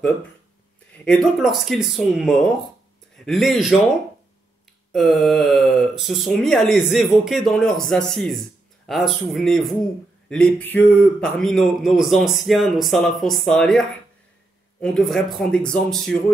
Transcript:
Peuple. Et donc lorsqu'ils sont morts, les gens se sont mis à les évoquer dans leurs assises. Ah, souvenez-vous, les pieux parmi nos anciens, nos salafos salih, on devrait prendre exemple sur eux.